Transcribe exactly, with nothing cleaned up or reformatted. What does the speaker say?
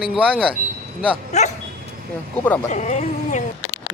நீங்கள் வாங்க. இந்தா கூப்பிட்றேன் பாரு.